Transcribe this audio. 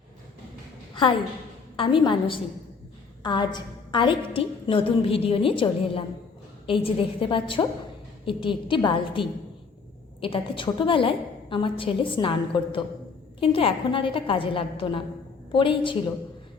High, আমি মানসী। আজ আরেকটি নতুন ভিডিও নিয়ে চলে এলাম। এই যে দেখতে পাচ্ছ, এটি একটি বালতি। এটাতে ছোটোবেলায় আমার ছেলে স্নান করত, কিন্তু এখন আর এটা কাজে লাগতো না, পড়েই ছিল।